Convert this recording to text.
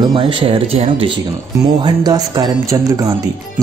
നിങ്ങളുമായി ഷെയർ ചെയ്യാൻ ഉദ്ദേശിക്കുന്നത്. മോഹൻദാസ് കരംചന്ദ് ഗാന്ധി.